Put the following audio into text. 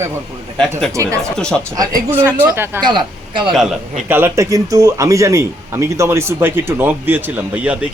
ব্যবহার করে দেখেন। একটা করে ঠিক আছে। তো 700 টাকা। আর এগুলো হলো 700 টাকা। Colour colour. Colour, এই কালারটা কিন্তু আমি জানি, আমি কিন্তু আমার ইউসুফ ভাইকে একটু নক দিয়েছিলাম, ভাইয়া।